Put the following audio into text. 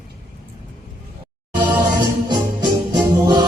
(no speech)